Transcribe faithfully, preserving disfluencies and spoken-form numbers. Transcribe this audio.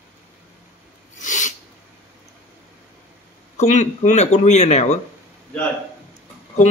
Không không là Quân Huy là nào á? Rồi. Không.